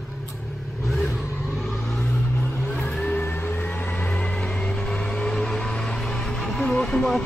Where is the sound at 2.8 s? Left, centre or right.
Left.